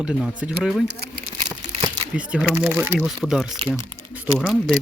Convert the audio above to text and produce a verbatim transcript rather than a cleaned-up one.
одинадцять гривень, двісті грамове і господарське сто грам.